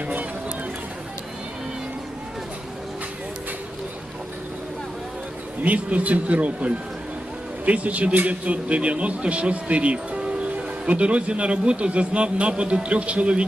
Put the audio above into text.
Місто Сімферополь, 1996 рік. По дорозі на роботу зазнав нападу трьох чоловіків.